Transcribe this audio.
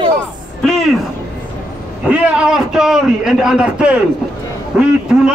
Please hear our story and understand. We do not.